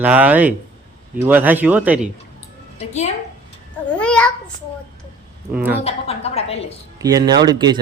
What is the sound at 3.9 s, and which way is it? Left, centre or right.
Speech, centre.